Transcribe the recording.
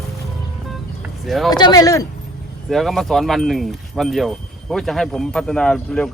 เสือเขา เจ้าแม่ลื่น เสือก็มาสอนวันหนึ่งวันเดียวโอ้ยจะให้ผมพัฒนาเร็ว